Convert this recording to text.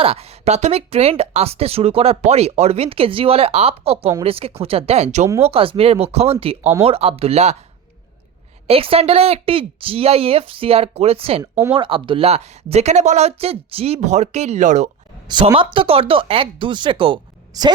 প্রাথমিক ট্রেন্ড আসতে শুরু করার পরই অরবিন্দ কেজরিওয়ালের আপ ও কংগ্রেসকে খোঁচা দেন জম্মু ও কাশ্মীরের মুখ্যমন্ত্রী ওমর আবদুল্লাহ। এক্স হ্যান্ডেলে একটি জিআইএফ শেয়ার করেছেন ওমর আবদুল্লাহ, যেখানে বলা হচ্ছে জি ভরকে লড়ো, সমাপ্ত কর দো এক দুসরে কো। সেই।